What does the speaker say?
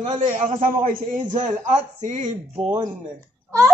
Mali, ang kasama ko ay si Angel at si Bon.